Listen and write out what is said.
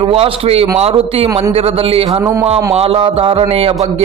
ಶ್ರೀ ಮಾರುತಿ ಮಂದಿರದಲ್ಲಿ ಹನುಮ ಮಾಲಾಧಾರಣೆಯ ಬಗ್ಗೆ.